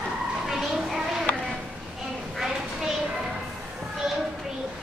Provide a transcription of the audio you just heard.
My name's Eliana, and I played Sing Free.